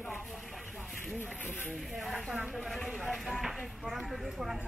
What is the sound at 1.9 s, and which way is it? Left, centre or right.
Speech, centre.